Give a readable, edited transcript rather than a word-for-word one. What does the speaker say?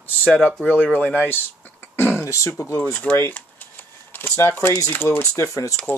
Set up really, really nice. The super glue is great. It's not Krazy glue, it's different. It's called